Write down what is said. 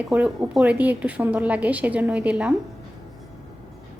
করে উপরে দিয়ে একটু সুন্দর লাগে সেজন্যই দিলাম।